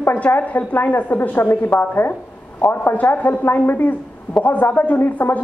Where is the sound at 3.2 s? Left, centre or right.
Left.